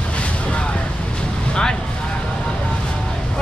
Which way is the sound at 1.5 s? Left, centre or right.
Centre.